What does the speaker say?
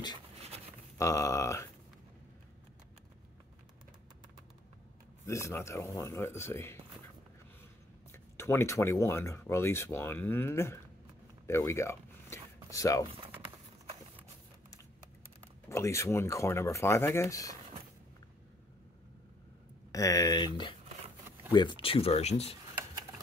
This is not that old one. Let's see. 2021, release one. There we go. So, release one, car number 5, I guess. And we have two versions.